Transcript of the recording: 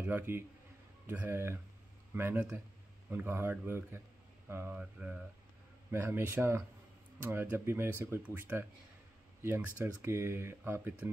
बाजवा की जो है मेहनत है, उनका हार्ड वर्क है। और मैं हमेशा जब भी मेरे से कोई पूछता है यंगस्टर्स के आप इतने।